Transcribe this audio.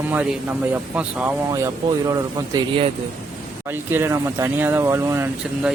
மாதிரி நம்ம எப்போ சாவோம், எப்போ உயிரோடு இருப்போம் தெரியாது. வாழ்க்கையில் நம்ம தனியாக தான் வாழ்வோம்னு நினச்சிருந்தா.